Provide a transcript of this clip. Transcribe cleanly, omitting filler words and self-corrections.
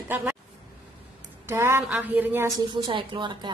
Karena dan akhirnya Sifu saya keluarkan.